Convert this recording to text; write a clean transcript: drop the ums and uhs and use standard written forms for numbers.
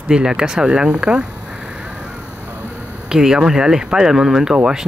De la Casa Blanca, que digamos le da la espalda al monumento a Washington.